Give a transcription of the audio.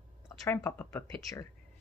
I'll try and pop up a picture.